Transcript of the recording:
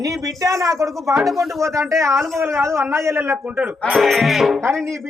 నీ బిడ్డ నా కొడుకు బాట కొంటూ పోతా అంటే ఆలుమొగలు కాదు అన్నా చెల్లెలు లెక్కుంటాడు. కానీ నీ.